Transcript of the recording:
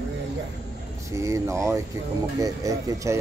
Sí, no, es que como que es que Chayanne.